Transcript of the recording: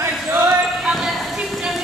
Nice, Joy.